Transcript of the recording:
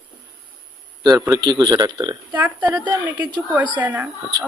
তো এরপরে কি কইছে ডাক্তারে? ডাক্তারে তো এমনি কিছু কইছে না। আচ্ছা।